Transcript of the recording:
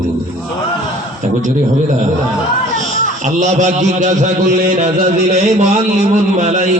একবার জোরে হবে না? আল্লাহ পাক জিজ্ঞাসা করলেন, আজাজিল এই মুআল্লিমুন।